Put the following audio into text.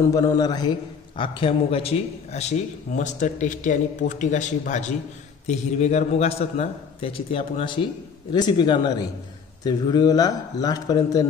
बनवणार आहे अख्ख्या मुगाची अशी मस्त टेस्टी आणि पौष्टिक अशी भाजी. ते हिरवेगार मूग असतात ना, त्याची ती आपण अशी रेसिपी करणार आहे. तर व्हिडिओला लास्टपर्यंत.